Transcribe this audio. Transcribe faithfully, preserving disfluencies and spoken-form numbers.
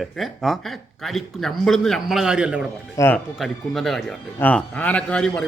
ഏ? ആ. ഏ, കലിക്കു നമ്മളിന്ന് നമ്മളെ കാര്യമല്ല ഇവിടെ പറഞ്ഞത്. ആ. ഇപ്പൊ കലിക്കുന്നന്റെ കാര്യമാണ്. ആ. ആനക്കാര്യം.